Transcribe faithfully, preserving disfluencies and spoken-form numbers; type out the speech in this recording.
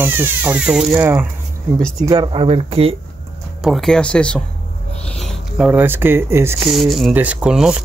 Entonces ahorita voy a investigar a ver qué, por qué hace eso. La verdad es que es que desconozco.